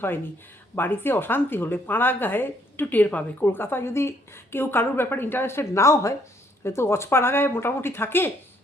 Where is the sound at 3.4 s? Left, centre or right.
Left.